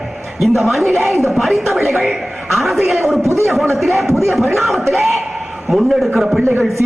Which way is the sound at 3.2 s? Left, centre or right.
Right.